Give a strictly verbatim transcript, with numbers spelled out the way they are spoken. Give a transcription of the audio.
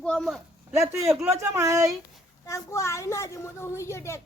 ગોમાં. એટલે તું એકલો ચમ આયો? તાર કોઈ આવ્યું ના, હું તો હુઈ ગયો.